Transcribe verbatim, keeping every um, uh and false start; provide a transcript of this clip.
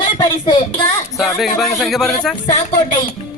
பரிசு. சார், அப்படியே இங்க பாருங்க சார், இங்க பாருங்க சார். சாக்கோட்டை.